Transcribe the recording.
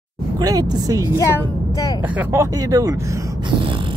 Great to see you. What are you doing?